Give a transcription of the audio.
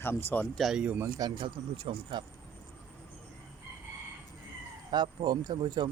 คำสอนใจอยู่เหมือนกันครับท่านผู้ชมครับ ครับผมท่านผู้ชม